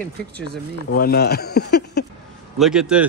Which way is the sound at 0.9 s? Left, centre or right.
Left.